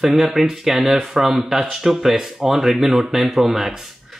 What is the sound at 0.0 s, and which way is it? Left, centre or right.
Speech, centre.